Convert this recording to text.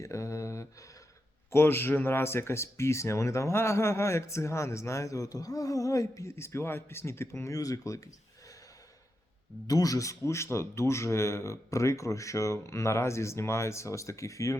Кожен раз якась пісня, вони там га-га-га, як цигани, знаєте, ото га-га-га, і співають пісні, типу мюзикл якийсь. Дуже скучно, дуже прикро, що наразі знімаються ось такі фільми.